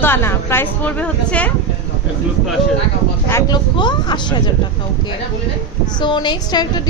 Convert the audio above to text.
আনা প্রাইস পড়বে হচ্ছে 1,80,000 টাকা। ওকে, সো নেক্সট একটা।